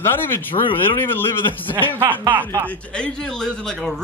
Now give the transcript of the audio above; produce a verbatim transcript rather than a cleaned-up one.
Not even true. They don't even live in the same community. A J lives in like a